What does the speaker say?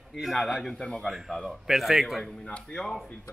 Y nada, hay un termocalentador. Perfecto. O sea, lleva iluminación, filtración.